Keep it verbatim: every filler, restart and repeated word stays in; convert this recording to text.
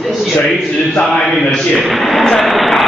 垂直障碍面的线，在这个。